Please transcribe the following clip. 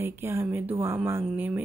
है कि हमें दुआ मांगने में।